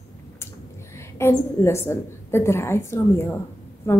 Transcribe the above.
And listen, the drive from here, from